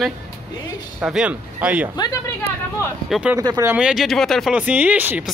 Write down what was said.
Né? Ixi. Tá vendo? Aí, ó. Muito obrigada, amor. Eu perguntei pra ele, amanhã é dia de votar. Ele falou assim, ixi.